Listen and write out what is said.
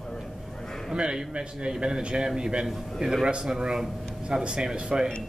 Amanda, you mentioned that you've been in the gym, you've been in the wrestling room. It's not the same as fighting.